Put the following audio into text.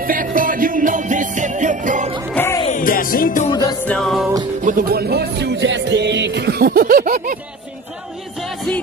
Fat frog, you know this if you're broke. Hey! Dashing through the snow with a one horse huge ass dick. Dashing, tell his ass he.